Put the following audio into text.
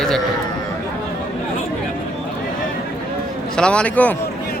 এই যে একটা। সালাম আলাইকুম।